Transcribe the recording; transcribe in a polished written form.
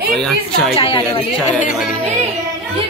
और यहाँ चाय की तैयारी, चाय आने वाली है।